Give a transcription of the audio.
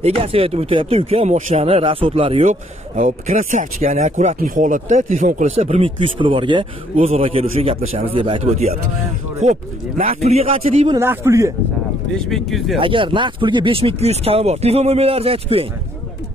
Egasi aytib o'tyapti, uka, mashinani расход lari yo'q. Красавчик, ya'ni аккуратный holatda telefon qilsa 1200 puli borga o'zaro kelishib gaplashamiz deb aytib o'tyapti. Xo'p, naqd pulga qancha deydi buni, naqd pulga? 5200 deyapti. Agar naqd pulga 5200 kami bor. Telefon nomerlaringizni aytib qo'ying.